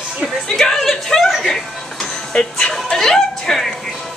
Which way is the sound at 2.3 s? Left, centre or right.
Left.